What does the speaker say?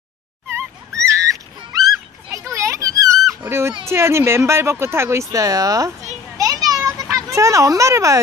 이거 왜? 우리 우채연이 맨발 벗고 타고 있어요. 맨발 벗고 타고. 채연아, 엄마를 봐요.